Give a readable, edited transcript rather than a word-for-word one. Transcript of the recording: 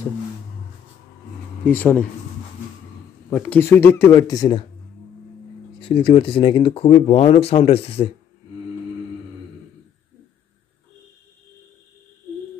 পিছনে, বাট কিছুই দেখতে পারতেছি না, কিছুই দেখতে পারতেছি না, কিন্তু খুবই ভয়ানক সাউন্ড আসতেছে।